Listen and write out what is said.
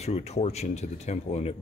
Threw a torch into the temple and it